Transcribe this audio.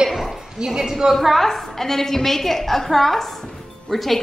You get to go across, and then if you make it across, we're taking